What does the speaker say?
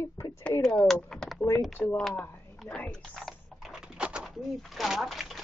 Potato, late July. Nice. We've got